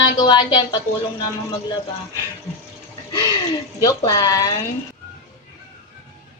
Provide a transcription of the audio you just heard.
Ginagawa dyan, patulong naman maglaba. Joke lang.